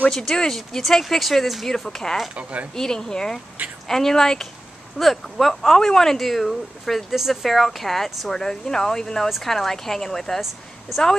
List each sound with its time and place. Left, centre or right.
0.1 s speech: centre
2.3 s speech: right
2.7 s speech: centre
4.9 s speech: centre